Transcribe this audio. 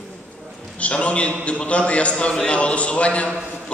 Шановні депутати, я ставлю на голосування.